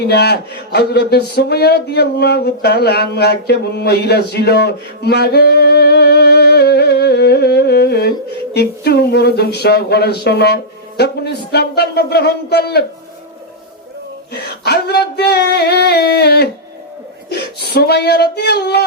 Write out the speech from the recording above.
না। হযরত সুমাইয়া রাদিয়াল্লাহু তাআলা আনহা কেমন মহিলা ছিল মারে, একটু মনোযোগ সহকারে শোনো। যখন ইসলাম ধর্ম গ্রহণ করলেন হযরতে সুমাইয়া রাদিয়াল্লাহু।